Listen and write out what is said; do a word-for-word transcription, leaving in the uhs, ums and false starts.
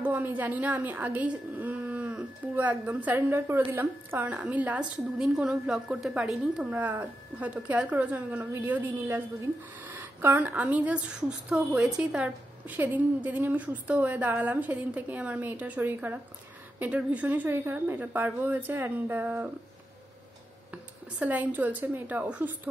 আমি জানি না, আমি আগেই পুরো একদম সারেন্ডার করে দিলাম, কারণ আমি লাস্ট দুদিন কোনো ভ্লগ করতে পারিনি। তোমরা হয়তো খেয়াল করেছো আমি কোনো ভিডিও দিইনি লাস্ট দুদিন, কারণ আমি জাস্ট সুস্থ হয়েছি। তার সেদিন যেদিন আমি সুস্থ হয়ে দাঁড়ালাম সেদিন থেকে আমার মেয়েটার শরীর খারাপ, মেয়েটার ভীষণই শরীর খারাপ, মেয়েটার পার্বো হয়েছে অ্যান্ড স্যালাইন চলছে, মেয়েটা অসুস্থ।